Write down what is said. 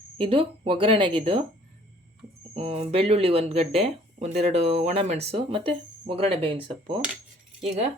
ಇದು ಒಗ್ಗರಣೆಗಿದು ಬೆಳ್ಳುಳ್ಳಿ ಒಂದು ಗಡ್ಡೆ, ಒಂದೆರಡು ಒಣಮೆಣಸು ಮತ್ತು ಒಗ್ಗರಣೆ ಬೇವಿನ ಸೊಪ್ಪು. ಈಗ.